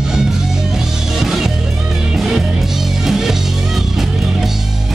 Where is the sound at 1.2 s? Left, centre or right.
Centre.